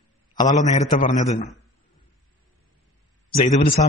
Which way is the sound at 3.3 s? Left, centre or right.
Centre.